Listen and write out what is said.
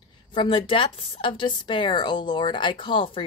From the depths of despair, O Lord, I call for